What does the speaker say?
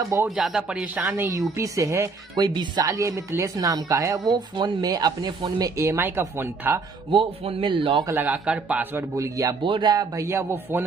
बहुत ज्यादा परेशान है, यूपी से है, कोई विशाल या मिथिलेश नाम का है। वो फोन में, अपने फोन में एमआई का फोन था, वो फोन में लॉक लगाकर पासवर्ड भूल गया। बोल रहा है भैया वो फोन।